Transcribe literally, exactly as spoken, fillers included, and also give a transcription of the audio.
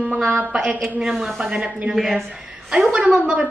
Mga pa-ek-ek nila, mga paghanap nila. Yes. Ayoko naman.